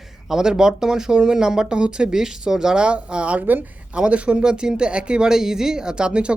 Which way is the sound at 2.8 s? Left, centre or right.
Right.